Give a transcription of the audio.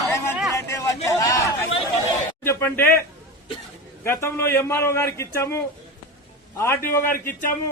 చెప్పండి, గతంలో ఎంఆర్ఓ గారికి ఇచ్చాము, ఆర్డీఓ గారికి ఇచ్చాము.